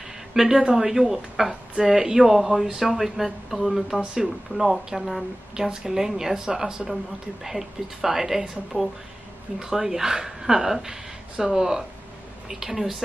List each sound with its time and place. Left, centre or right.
0.3 s a woman's voice: centre
4.0 s a woman's voice: centre